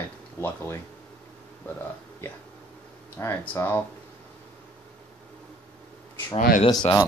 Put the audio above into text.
Luckily. But yeah. Alright, so I'll try this out.